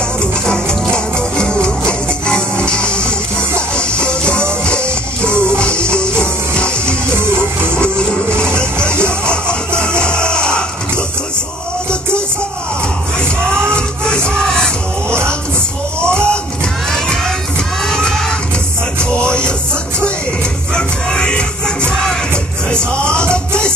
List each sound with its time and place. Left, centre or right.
0.5 s music: centre
9.2 s music: centre
13.7 s music: centre
17.8 s a sound: centre
19.2 s music: centre
20.7 s music: centre